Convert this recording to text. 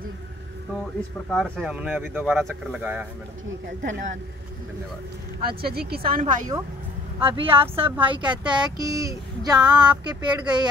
तो इस प्रकार से हमने अभी दोबारा चक्कर लगाया है मैडम। ठीक है, धन्यवाद। धन्यवाद। अच्छा जी किसान भाइयों, अभी आप सब भाई कहते हैं कि जहाँ आपके पेड़ गए।